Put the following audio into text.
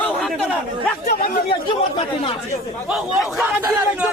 একটা মানুষ নিয়ে মাত মাতে না।